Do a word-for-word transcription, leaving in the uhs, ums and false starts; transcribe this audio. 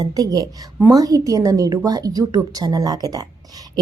ಜನತೆಗೆ ಮಾಹಿತಿಯನ್ನು ನೀಡುವ ಯೂಟ್ಯೂಬ್ ಚಾನೆಲ್ ಆಗಿದೆ.